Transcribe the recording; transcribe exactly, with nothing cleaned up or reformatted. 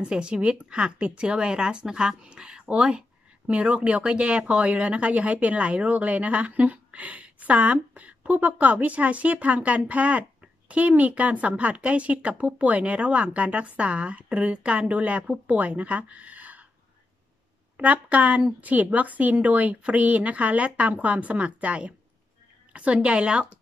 เสียชีวิตหากติดเชื้อไวรัสนะคะ โอ้ย มีโรคเดียวก็แย่พออยู่แล้วนะคะ อย่าให้เป็นหลายโรคเลยนะคะ สาม ผู้ประกอบวิชาชีพทางการแพทย์ที่มีการสัมผัสใกล้ชิดกับผู้ป่วยในระหว่างการรักษาหรือการดูแลผู้ป่วยนะคะ รับการฉีดวัคซีนโดยฟรีนะคะ และตามความสมัครใจ ส่วนใหญ่แล้ว